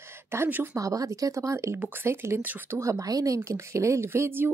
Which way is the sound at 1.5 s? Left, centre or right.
Right.